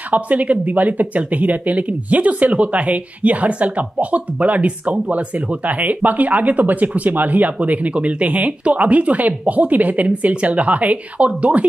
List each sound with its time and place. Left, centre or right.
0.1 s speech: right